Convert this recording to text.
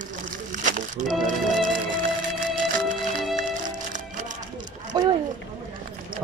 ओइ।